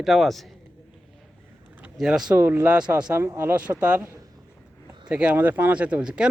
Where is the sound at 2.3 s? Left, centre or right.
Right.